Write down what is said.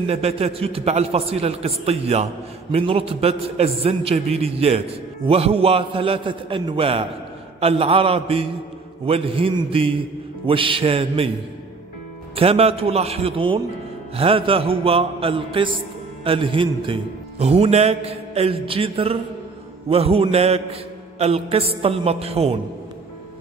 النباتات يتبع الفصيلة القسطية من رتبة الزنجبيليات، وهو ثلاثة أنواع: العربي والهندي والشامي. كما تلاحظون هذا هو القسط الهندي، هناك الجذر وهناك القسط المطحون.